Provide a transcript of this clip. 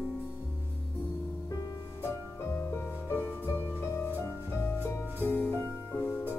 (no speech)